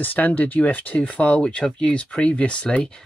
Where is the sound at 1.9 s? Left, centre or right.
Left.